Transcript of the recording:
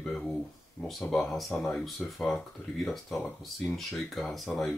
Príbehu Mosaba Hasana Jusefa, ktorý vyrastal ako syn šejka Hasana.